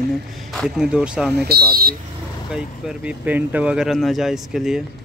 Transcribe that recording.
इतनी दूर से आने के बाद भी कहीं पर भी पेंट वगैरह ना जाए इसके लिए।